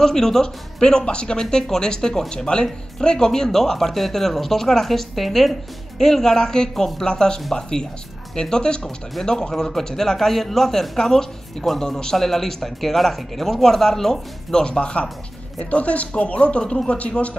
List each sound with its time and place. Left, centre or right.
0.0 s speech: centre
14.6 s speech: left